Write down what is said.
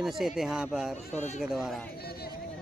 नशे थे यहाँ पर सूरज के द्वारा।